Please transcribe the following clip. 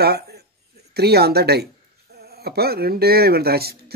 3 on the die. அப்போ ரெண்டே வந்து.